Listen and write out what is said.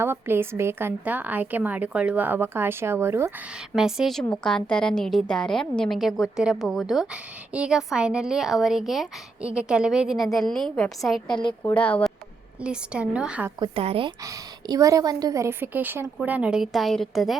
Place ಬೇಕಂತ ಆಯ್ಕೆ ಮಾಡಿಕೊಳ್ಳುವ ಅವಕಾಶ ಅವರು ಮೆಸೇಜ್ ಮುಖಾಂತರ ನೀಡಿದ್ದಾರೆ. ನಿಮಗೆ ಗೊತ್ತಿರಬಹುದು. ಈಗ ಫೈನಲಿ ಅವರಿಗೆ ಈಗ ಕೆಲವೇ ದಿನದಲ್ಲಿ ವೆಬ್ಸೈಟ್ನಲ್ಲಿ ಕೂಡ ಅವರು ಲಿಸ್ಟನ್ನು ಹಾಕುತ್ತಾರೆ. ಇವರ ಒಂದು ವೆರಿಫಿಕೇಷನ್ ಕೂಡ ನಡೆಯುತ್ತಾ ಇರುತ್ತದೆ.